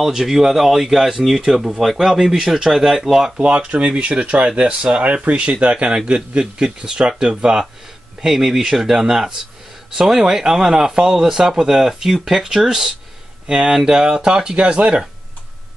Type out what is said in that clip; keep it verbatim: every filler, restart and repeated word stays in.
Of you, other, all you guys on YouTube, of like, well, maybe you should have tried that Glogster, maybe you should have tried this. Uh, I appreciate that kind of good, good, good constructive, uh, hey, maybe you should have done that. So anyway, I'm gonna follow this up with a few pictures, and uh, I'll talk to you guys later.